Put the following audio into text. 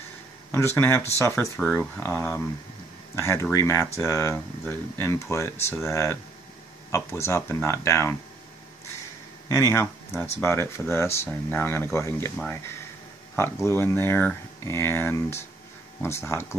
I'm just going to have to suffer through. I had to remap the input so that up was up and not down. Anyhow, that's about it for this, and now I'm going to go ahead and get my hot glue in there, and once the hot glue